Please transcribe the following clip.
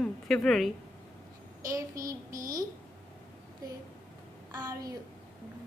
February. FEB R U.